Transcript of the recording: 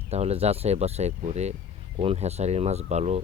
তাহলে যাচাই বাছাই করে কোন হ্যাচারির মাছ ভালো।